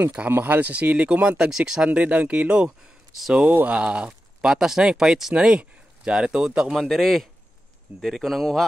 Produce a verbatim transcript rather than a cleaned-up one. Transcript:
Kamahal sa sili ko man, tag six hundred ang kilo. So, uh, patas na ni, fights na ni. Jari tuod ta ko man dire. Dire ko nanguha.